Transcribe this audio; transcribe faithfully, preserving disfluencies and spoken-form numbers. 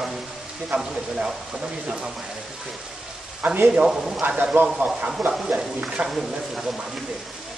ที่ทำสำเร็จไปแล้ว ก็ไม่มีสื่อความหมายอะไรพิเศษ อันนี้เดี๋ยวผมอาจจะลองสอบถามผู้หลักผู้ใหญ่ดูอีกครั้งหนึ่งนะสื่อความหมายพิเศษ